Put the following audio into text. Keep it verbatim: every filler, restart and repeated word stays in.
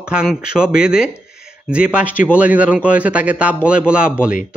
অক্ষাংশ ভেদে যে পাঁচটি বলয় নির্ধারণ করা হয়েছে তাকে তাপ বলয় বলা বলে।